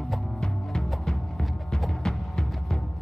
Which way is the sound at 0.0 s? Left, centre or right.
Centre.